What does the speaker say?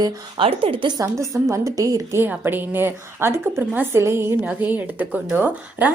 அடுத்தடுத்து சந்தோஷம் வந்துட்டே இருக்கே அப்படின்னு. அதுக்கப்புறமா சிலையையும் நகையும் எடுத்துக்கொண்டு.